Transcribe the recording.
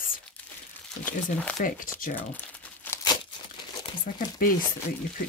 Which is an effect gel. It's like a base that you put